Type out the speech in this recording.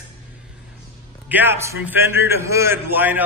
Gaps from fender to hood line up.